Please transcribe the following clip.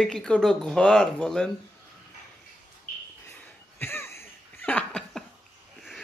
কি কোনো ঘর বলেন?